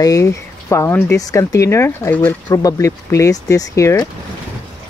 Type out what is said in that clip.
I found this container. I will probably place this here.